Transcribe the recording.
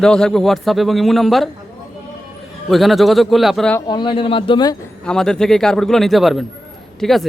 দেওয়া থাকবে হোয়াটসঅ্যাপ এবং ইমো নাম্বার, ওইখানে যোগাযোগ করলে আপনারা অনলাইনের মাধ্যমে আমাদের থেকে এই কার্পেটগুলো নিতে পারবেন, ঠিক আছে।